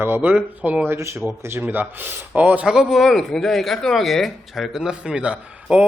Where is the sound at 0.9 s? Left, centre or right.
Right; by 2.6 s centre.